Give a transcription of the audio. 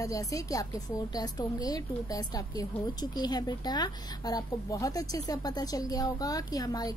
जैसे कि आपके 4 टेस्ट होंगे, 2 टेस्ट आपके हो चुके हैं बेटा, और आपको बहुत अच्छे से पता चल गया होगा कि हमारे।